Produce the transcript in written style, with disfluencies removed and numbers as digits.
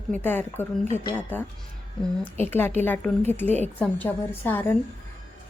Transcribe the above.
मी तयार करून घेते. आता एक लाटी लाटून घेतली, एक चमचाभर सारण.